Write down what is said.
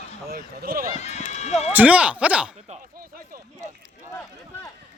준영아 가자.